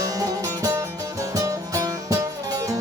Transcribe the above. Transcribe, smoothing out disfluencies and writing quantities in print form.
(no speech)